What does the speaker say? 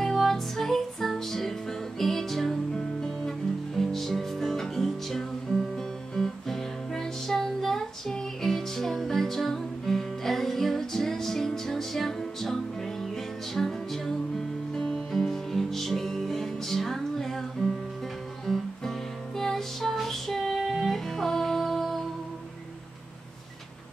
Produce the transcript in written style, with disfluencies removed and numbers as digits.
我吹走，是否依旧？是否依旧？人生的际遇千百种，但有知心常相中，人缘长久，水源长流。年少时候。